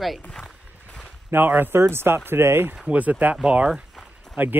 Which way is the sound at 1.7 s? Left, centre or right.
Right.